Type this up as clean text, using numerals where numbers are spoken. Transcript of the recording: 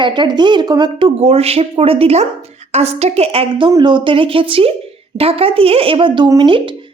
Batter দিয়ে এরকম একটু গোল শেপ করে দিলাম। আঁচটাকে একদম লোতে রেখেছি। ঢাকা দিয়ে এবার 2 মিনিট।